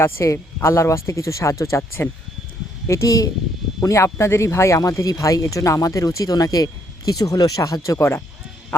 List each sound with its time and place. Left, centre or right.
0.0 s speech: left